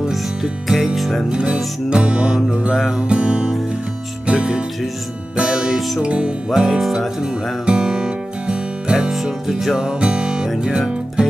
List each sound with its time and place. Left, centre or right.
0.1 s music: centre
1.3 s music: right
5.4 s music: right
6.8 s speech: centre
7.2 s music: right
9.1 s speech: centre
9.8 s music: right